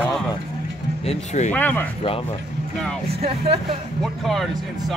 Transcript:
Drama. Intrigue. Whammer. Drama. Now, what card is inside?